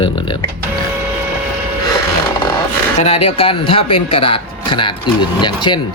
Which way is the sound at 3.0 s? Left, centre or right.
Centre.